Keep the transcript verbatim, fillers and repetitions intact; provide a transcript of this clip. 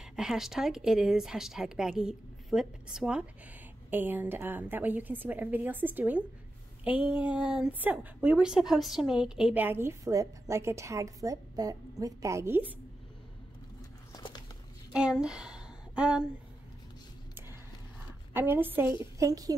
A hashtag. It is hashtag baggie flip swap, and um, that way you can see what everybody else is doing. And so we were supposed to make a baggie flip, like a tag flip, but with baggies. And um, I'm gonna say thank you,